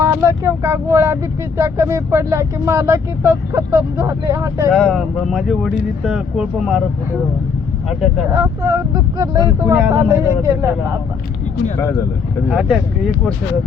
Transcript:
मालक का गोळ्या बीपीच्या कमी पडल्या की मालक इथंच खतम झाले अटॅक. माझे वडील इथं कोळप मारत होते अटॅक. असं दुःख लईच वाटायला हे गेलं आता. काय झालं? कधी झालं? अटॅक एक वर्ष झालं.